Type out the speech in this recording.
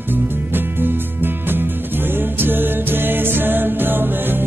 Winter days and numbing.